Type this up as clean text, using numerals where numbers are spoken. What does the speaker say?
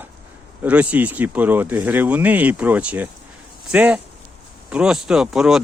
Російські породи, гривуни і проче. Це просто порода.